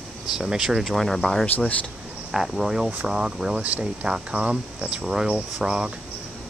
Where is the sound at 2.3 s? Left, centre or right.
Centre.